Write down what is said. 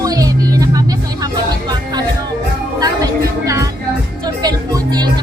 AB นะคะ ไม่เคยทำให้ผิดหวังค่ะพี่น้องตั้งแต่จิ้นกันจนเป็นคู่จริงนะ